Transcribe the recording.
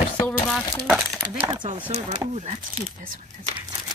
Silver boxes. I think that's all the silver boxes. Ooh, let's do this one. This one's pretty.